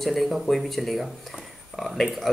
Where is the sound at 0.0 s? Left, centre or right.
Centre.